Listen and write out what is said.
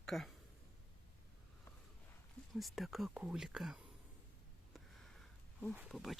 Ось така кулька. О, побачите.